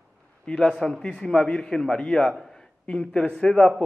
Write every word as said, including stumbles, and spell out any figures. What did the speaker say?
Y la Santísima Virgen María interceda por